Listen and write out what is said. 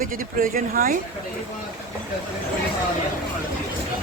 যদি প্রয়োজন হয়।